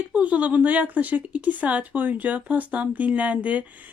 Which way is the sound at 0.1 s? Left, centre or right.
Right.